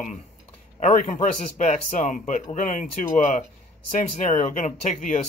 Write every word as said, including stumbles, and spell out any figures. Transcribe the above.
Um, I already compressed this back some, but we're going to, uh, same scenario, we're going to take the uh,